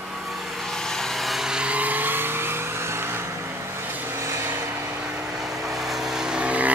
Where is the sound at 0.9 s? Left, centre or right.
Centre; by 2.5 s right.